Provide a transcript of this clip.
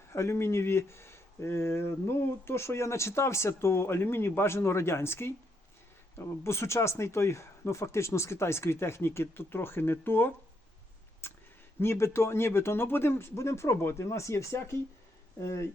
Алюмінієві. Ну, то, що я начитався, то алюміній бажано радянський. Бо сучасний той, ну, фактично з китайської техніки, то трохи не то. Нібито, ну будем пробувати. У нас є всякий.